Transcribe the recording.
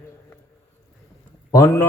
অন্য।